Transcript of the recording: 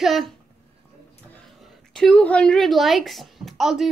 To 200 likes, I'll do